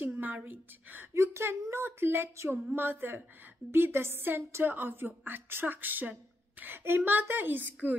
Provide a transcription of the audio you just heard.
Married. You cannot let your mother be the center of your attraction. A mother is good.